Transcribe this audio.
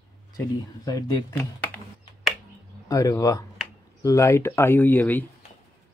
चलिए लाइट देखते हैं। अरे वाह, लाइट आई हुई है भाई।